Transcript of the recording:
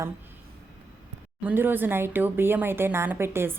ముందు రోజు నైట్ బియ్యం అయితే నానబెట్టేసి.